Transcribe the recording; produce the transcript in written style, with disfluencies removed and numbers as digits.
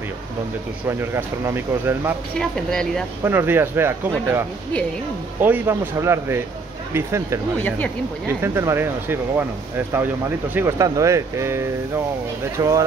Donde tus sueños gastronómicos del mar se hacen realidad. Buenos días, Bea, ¿cómo te va? Bien. Hoy vamos a hablar de Vicente el Marinero. Uy, hacía tiempo ya. Vicente el Marinero, sí, porque bueno, he estado yo malito, sigo estando, que no, de hecho ahora.